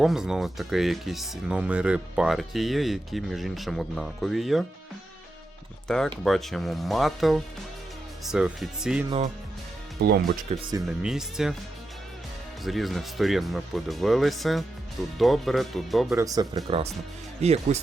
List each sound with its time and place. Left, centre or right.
0.0 s speech: centre
5.9 s speech: centre
10.0 s speech: right
10.5 s speech: centre
10.8 s speech: centre
12.6 s speech: centre
16.1 s speech: centre